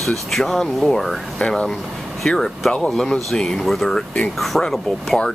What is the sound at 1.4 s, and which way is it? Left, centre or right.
Speech, centre.